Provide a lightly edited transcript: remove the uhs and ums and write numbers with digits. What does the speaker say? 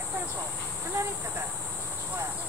やっぱりこう離れたから、ほら。